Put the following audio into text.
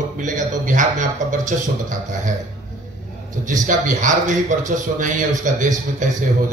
Vote मिलेगा तो बिहार में आपका वर्चस्व बताता है। तो जिसका बिहार में ही वर्चस्व नहीं है उसका देश में कैसे हो?